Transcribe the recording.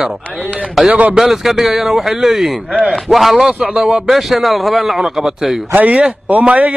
Karo. Ayagoo beel iska dhigayana waxay leeyihiin waxaa loo socdaa waa beesheennaa la rabaa in la cunaqabateeyo. Haye, oo maayagii.